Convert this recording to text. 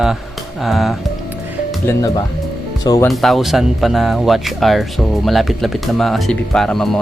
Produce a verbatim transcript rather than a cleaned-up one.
Uh, ilan na ba? So one thousand pa na watch hour. So malapit-lapit na mga ka-C B para ma